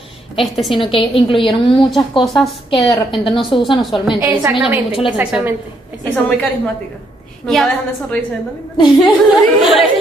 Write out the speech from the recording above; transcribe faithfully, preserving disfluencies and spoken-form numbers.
Este, sino que incluyeron muchas cosas que de repente no se usan usualmente. Y eso me llamó Exactamente, mucho la atención. Exactamente. Y son muy carismáticas. Nunca Y a- dejan de sonreírse, ¿no? Por eso.